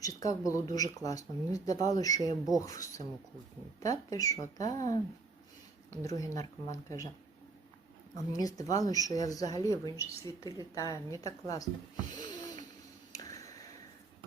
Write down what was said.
Початках було дуже класно. Мені здавалося, що я Бог всемогутній. Та ти що, та. Другий наркоман каже: а мені здавалося, що я взагалі в інші світи літаю, мені так класно.